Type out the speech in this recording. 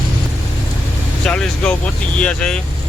40 ગાંવ પહોંચી ગયા છે.